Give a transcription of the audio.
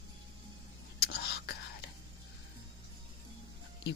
Oh, God. You